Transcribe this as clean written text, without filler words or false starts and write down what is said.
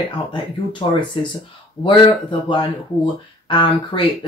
Out that you Tauruses were the one who create.